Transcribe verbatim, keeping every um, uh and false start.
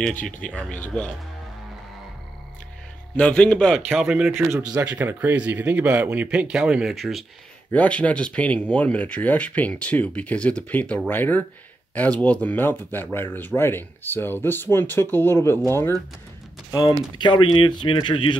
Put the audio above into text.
Unity to the army as well. Now, the thing about cavalry miniatures, which is actually kind of crazy, if you think about it, when you paint cavalry miniatures, you're actually not just painting one miniature, you're actually painting two, because you have to paint the rider as well as the mount that that rider is riding. So this one took a little bit longer. Um, the cavalry units, miniatures usually